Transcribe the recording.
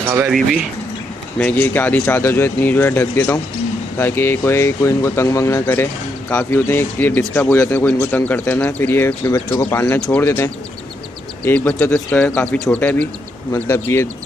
अब अभी भी मैं ये कि आधी चादर जो है इतनी जो है ढक देता हूँ ताकि कोई इनको तंग वंग ना करे। काफ़ी होते हैं ये डिस्टर्ब हो जाते हैं, कोई इनको तंग करते हैं ना, फिर ये अपने बच्चों को पालना छोड़ देते हैं। एक बच्चा तो इसका काफ़ी छोटा है अभी, मतलब ये।